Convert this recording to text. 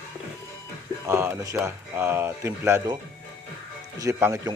Ano siya, templado. Kasi pangit yung